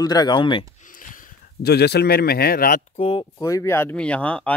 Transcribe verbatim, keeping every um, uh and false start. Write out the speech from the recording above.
कुलधरा गांव में जो जैसलमेर में है, रात को कोई भी आदमी यहाँ आ।